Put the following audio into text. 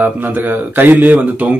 அந்த கயிறுலயே வந்து தொங்கும்.